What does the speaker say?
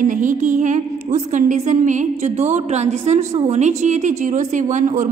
नहीं की है, उस कंडीशन में जो दो ट्रांजिशंस होने चाहिए थे 0 से 1 और।